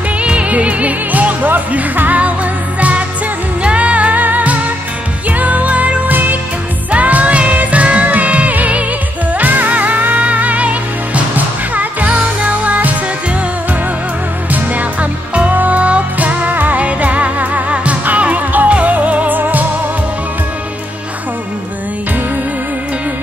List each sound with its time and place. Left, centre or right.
0.2 s music: right
14.5 s music: right